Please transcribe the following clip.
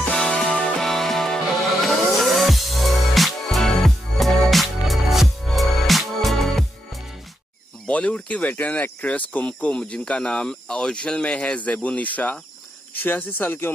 बॉलीवुड की veteran actress कुमकुम, जिनका नाम ओरिजिनल में है ज़ेबुनिशा, 86 साल की।